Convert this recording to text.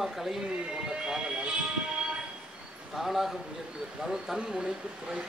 கலையின் மீது கொண்ட காதலால் தானாக முயன்று, அதாவது தன் முனைப்பு துறை.